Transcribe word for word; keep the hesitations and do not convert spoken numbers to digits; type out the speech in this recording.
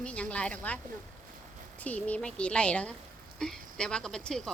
มีอย่างไรดอกว่าพี่น้อง ที่มีไม่กี่ไร่แล้วนะ แต่ว่าก็เป็นชื่อของ